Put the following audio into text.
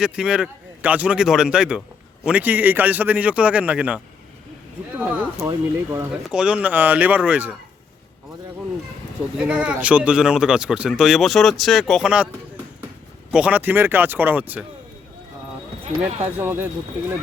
যে থিমের কাজগুলো কি ধরেন, তাই তো? উনি কি এই কাজের সাথে নিযুক্ত থাকেন নাকি না? যুক্ত থাকেন, সবাই মিলেই করা হয়। কজন লেবার রয়েছে? আমাদের এখন 14 জনের মতো কাজ। 14 জনের মতো কাজ করছেন। তো এবছর হচ্ছে কখানা কখানা থিমের কাজ করা হচ্ছে? থিমের কাজ আমাদের ধরতে গেলে।